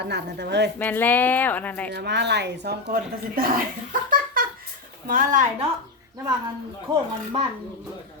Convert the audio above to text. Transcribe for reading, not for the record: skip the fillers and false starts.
นัดนะแต่เฮ้ย แม่นแล้วอันนั้นแหละ เดี๋ยวมาไหลสองคนตัดสินใจ มาไหลเนาะระหว่างอันโค้งอันบ้าน